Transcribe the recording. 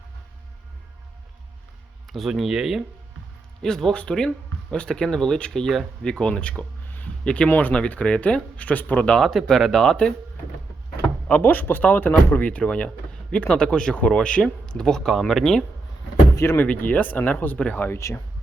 З однієї і з двох сторін ось таке невеличке є віконечко, яке можна відкрити, щось продати, передати або ж поставити на провітрювання. Вікна також є хороші, двохкамерні, фірми VDS, енергозберігаючі.